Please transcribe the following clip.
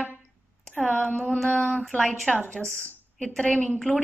3 flight charges ഇത്രയും include.